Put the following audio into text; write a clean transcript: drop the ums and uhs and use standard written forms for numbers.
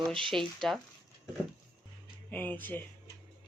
সেইটা। এই যে।